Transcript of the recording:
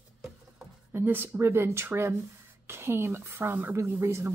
And this ribbon trim came from a really reasonable